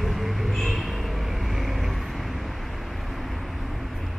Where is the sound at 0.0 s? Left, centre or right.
Centre.